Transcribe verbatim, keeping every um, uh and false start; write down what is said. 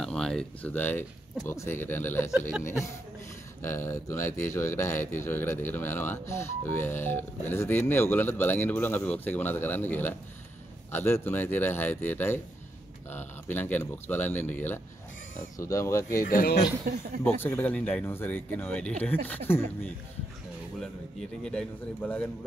මයි සුදායි බොක්ස් එකට යන්න ලෑස්තිලා ඉන්නේ. තුනයි තිහ ෂෝ එකට හයයි තිහ ෂෝ එකට දෙකටම යනවා. වෙනස තියෙන්නේ ඔයගොල්ලන්ටත් බලන් ඉන්න පුළුවන් අපි බොක්ස් එක මොනවද කරන්න කියලා. අද තුනයි තිහටයි හයයි තිහටයි අපි නම් කියන්නේ බොක්ස් බලන්න එන්න කියලා. සුදා මොකක් කියයිද දන්නේ? බොක්ස් එකට කලින් ඩයිනෝසර් එක්ක එනවා වැඩේට. මේ ඔයගොල්ලන් මේ තියටර් එකේ ඩයිනෝසර් එක බලා ගන්න පුළුවන්.